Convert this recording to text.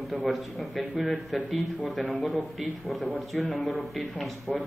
Calculate the teeth for the number of teeth for the virtual number of teeth on spur.